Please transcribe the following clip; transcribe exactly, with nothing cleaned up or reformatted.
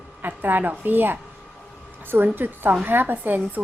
อัตราดอกเบี้ย ศูนย์จุดสองห้าเปอร์เซ็นต์